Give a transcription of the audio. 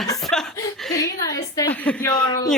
Karina aesthetic girl.